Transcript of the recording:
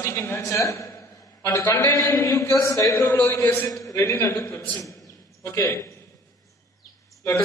In nature and containing mucus, hydrochloric acid, rennin and pepsin. Okay. Let us